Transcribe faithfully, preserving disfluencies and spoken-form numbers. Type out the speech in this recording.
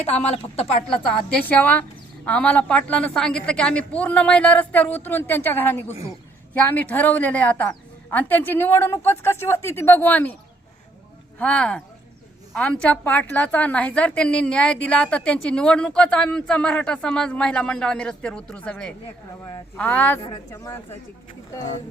आम्हाला फक्त पाटलाचा आदेश यावा. आम्हाला पाटलानं सांगितलं की आम्ही पूर्ण महिला रस्त्यावर उतरून त्यांच्या घराने घुसू, हे आम्ही ठरवलेलं आहे आता. आणि त्यांची निवडणूकच कशी होती ती बघू आम्ही. हा, आमच्या पाटलाचा नाही जर त्यांनी न्याय दिला तर त्यांची निवडणूकच आमचा मराठा समाज महिला मंडळ आम्ही रस्त्यावर उतरू सगळे आज. घराच्या माणसाची.